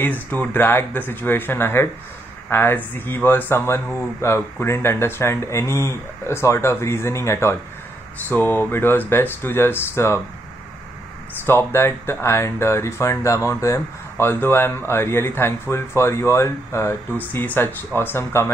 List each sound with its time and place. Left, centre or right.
0.0 s speech: left
11.4 s speech: left
17.2 s speech: left